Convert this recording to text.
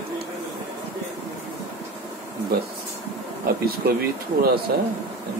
बस अब इसको भी थोड़ा सा।